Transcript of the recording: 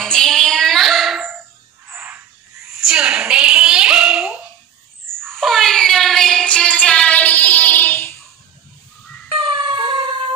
നിന്ന ചുണ്ടയിൽ ഉന്നം വെച്ചു ചാടി.